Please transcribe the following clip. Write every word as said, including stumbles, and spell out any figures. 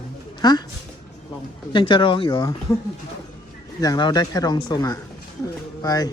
ฮะ ยังจะรองอยู่เหรอ อย่างเราได้แค่รองทรงอ่ะ ไป